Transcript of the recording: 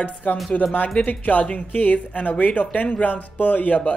Comes with a magnetic charging case and a weight of 10 grams per earbud.